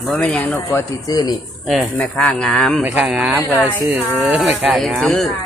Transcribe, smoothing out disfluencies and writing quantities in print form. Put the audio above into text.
บ่แม่นหยังนกกอที่ซื้อนี่ เออ แม่ค้างาม แม่ค้างามก็เลยซื้อ เออ แม่ค้างาม ซื้อ